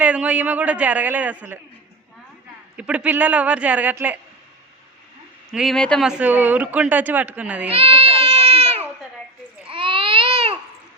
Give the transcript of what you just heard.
లేదు, ఇంగో ఈమె కూడా జరగలేదు అసలు. ఇప్పుడు పిల్లలు ఎవరు జరగట్లే. ఇంగో ఈమె అయితే మస్తు ఉరుక్కుంటూ వచ్చి పట్టుకున్నది ఈమె. పోతారు యాక్టివ్గా.